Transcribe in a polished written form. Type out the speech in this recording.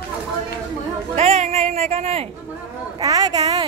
Đây đây, này này con này. Cái.